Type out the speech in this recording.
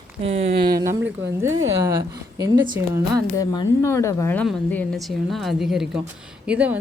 நம்மளுக்கு வந்து என்ன செய்யணும்னா அந்த மண்ணோட வளம் வந்து என்ன செய்யும்னா அதிகரிக்கும். இதை.